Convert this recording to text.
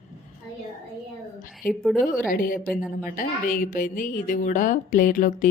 ఇప్పుడు రెడీ అయిపోయింది అనమాట, వేగిపోయింది. ఇది కూడా ప్లేట్లోకి.